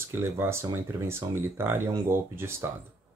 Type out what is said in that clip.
Que levasse a uma intervenção militar e a um golpe de Estado.